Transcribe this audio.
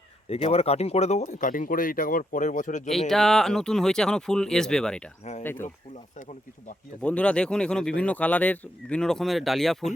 একে এবার কাটিং করে দেবো, কাটিং করে এটা আবার পরের বছরের জন্য। এইটা নতুন হয়েছে, এখনো ফুল এসবে এবার এটা। তাই তো? হ্যাঁ, এগুলো ফুল আসতে এখন কিছু বাকি আছে। বন্ধুরা দেখুন, এখনো বিভিন্ন কালারের বিভিন্ন রকমের ডালিয়া ফুল।